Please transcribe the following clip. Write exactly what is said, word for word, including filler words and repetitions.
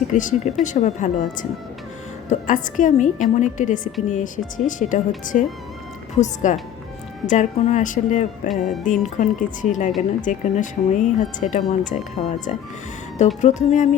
কৃষ্ণ কৃপায় সবাই ভালো আছেন। তো আজকে আমি এমন একটি রেসিপি নিয়ে এসেছি, সেটা হচ্ছে ফুচকা, যার কোনো আসলে দিনক্ষণ কিছুই লাগে না, যে কোনো সময়ই হচ্ছে এটা মন চায় খাওয়া যায়। তো প্রথমে আমি